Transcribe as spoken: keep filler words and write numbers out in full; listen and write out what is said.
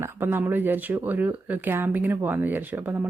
അപ്പം നമ്മൾ വിചാരിച്ചു ഒരു ക്യാമ്പിങ്ങിന് പോകാമെന്ന് വിചാരിച്ചു. അപ്പോൾ നമ്മൾ.